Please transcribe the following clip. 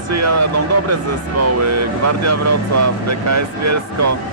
Przyjadą dobre zespoły, Gwardia Wrocław, BKS Bielsko.